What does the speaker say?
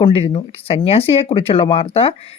കൊണ്ടിരുന്നു. സന്യാസിയെക്കുറിച്ചുള്ള വാർത്ത.